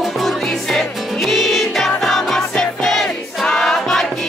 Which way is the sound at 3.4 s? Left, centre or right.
Centre.